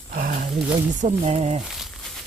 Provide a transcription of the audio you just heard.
아, 여기 있었네.